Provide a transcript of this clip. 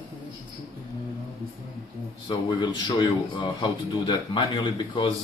So we will show you how to do that manually, because